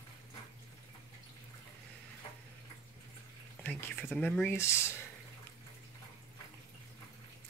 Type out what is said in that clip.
Thank you for the memories.